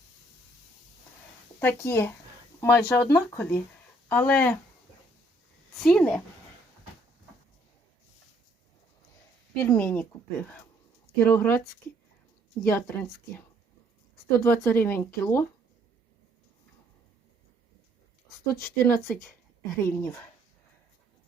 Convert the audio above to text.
Такі майже однакові, але ціни. Пельмені купив. Кіровоградські, ятринські. 120 гривень кіло, 114 гривнів.